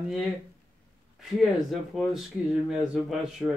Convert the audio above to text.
Mnie przyjazd do Polski, żebym ja zobaczył.